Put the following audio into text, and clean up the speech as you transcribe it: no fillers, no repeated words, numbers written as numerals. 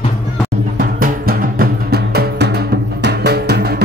(no speech)